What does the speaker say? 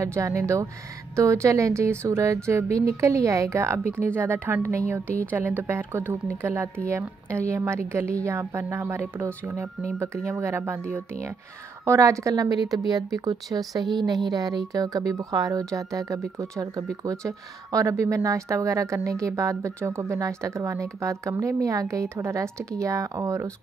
जाने दो। तो चलें जी, सूरज भी निकल ही आएगा, अब इतनी ज़्यादा ठंड नहीं होती। चलें दोपहर को धूप निकल आती है। और ये हमारी गली, यहाँ पर ना हमारे पड़ोसियों ने अपनी बकरियाँ वगैरह बांधी होती हैं। और आजकल ना मेरी तबीयत भी कुछ सही नहीं रह रही, कभी बुखार हो जाता है, कभी कुछ और कभी कुछ। और अभी मैं नाश्ता वगैरह करने के बाद, बच्चों को भी नाश्ता करवाने के बाद कमरे में आ गई, थोड़ा रेस्ट किया और उस।